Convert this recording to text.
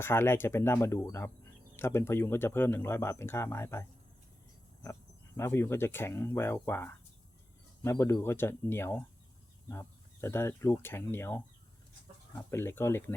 คาแรกจะเป็นด้ามประดู่นะครับ ถ้าเป็นพยุงก็จะเพิ่ม100 บาทเป็นค่าไม้ไป ครับไม้พยุงก็จะแข็งแววกว่า ไม้ประดู่ก็จะเหนียว นะครับ จะได้ลูกแข็งเหนียว เป็นเหล็กก็เหล็กแห